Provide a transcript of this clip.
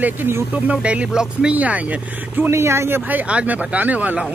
लेकिन यूट्यूब में daily blogs नहीं आएंगे। क्यों नहीं आएंगे भाई, आज मैं बताने वाला हूँ।